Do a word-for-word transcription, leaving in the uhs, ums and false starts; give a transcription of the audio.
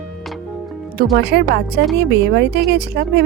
দু মাসের বাচ্চা নিয়ে বিয়ে বাড়িতে গেছিলাম। ভেবে।